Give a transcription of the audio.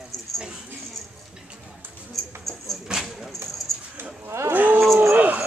Whoa.